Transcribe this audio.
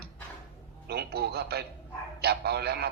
หลวงปู่ก็ไปจับเอาแล้วมา